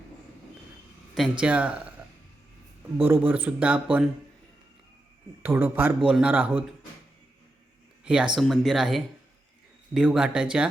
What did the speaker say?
त्यांच्या बरोबरसुद्धा आपण थोडंफार बोलणार आहोत. हे असं मंदिर आहे देवघाटाच्या.